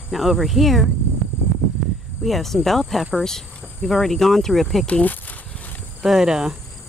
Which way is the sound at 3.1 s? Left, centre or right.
Centre.